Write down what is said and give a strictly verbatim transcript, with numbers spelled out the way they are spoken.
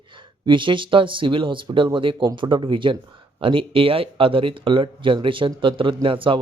विशेषतः सिव्हिल हॉस्पिटलमध्ये computer vision आणि ए आय आधारित अलर्ट जनरेशन तंत्रज्ञानाचा.